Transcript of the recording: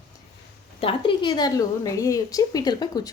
ధాత్రి కేదార్లు ready అయ్యి వచ్చి పీటలపై కూర్చున్నారు.